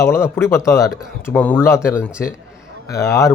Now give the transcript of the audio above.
அவ்வளோதான், புடி பத்தாத ஆடு, சும்மா முள்ளாத்தே இருந்துச்சு. ஆறு.